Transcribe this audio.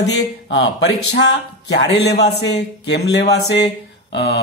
પરીક્ષા ક્યારે લેવાશે, કેમ લેવાશે?